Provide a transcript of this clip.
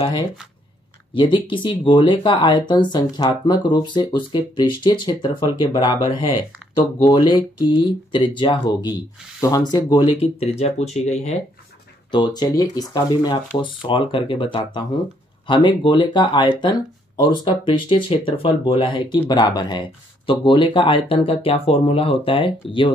है, यदि किसी गोले का आयतन संख्यात्मक रूप से उसके पृष्ठीय क्षेत्रफल के बराबर है तो गोले की त्रिज्या होगी। तो हमसे गोले की त्रिज्या पूछी गई है, तो चलिए इसका भी मैं आपको सॉल्व करके बताता हूं। हमें गोले का आयतन और उसका पृष्ठीय क्षेत्रफल बोला है कि बराबर है, तो गोले का आयतन का क्या फॉर्मूला होता है, ये।